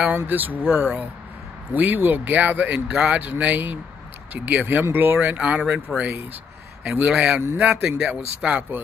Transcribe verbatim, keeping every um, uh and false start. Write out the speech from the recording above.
This world, we will gather in God's name to give him glory and honor and praise, and we'll have nothing that will stop us.